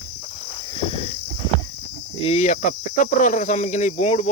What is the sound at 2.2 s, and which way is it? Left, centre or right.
Cricket, left.